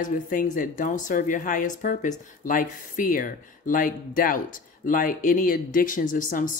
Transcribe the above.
With things that don't serve your highest purpose, like fear, like doubt, like any addictions of some